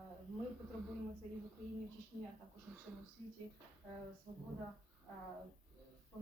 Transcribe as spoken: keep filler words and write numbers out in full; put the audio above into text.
Ми потребуємо це і в Україні, і в Чечні, а також у всьому світі. Е, Свобода е,